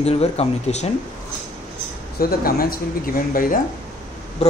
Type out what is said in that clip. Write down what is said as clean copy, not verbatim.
Single wire communication. So the commands will be given by the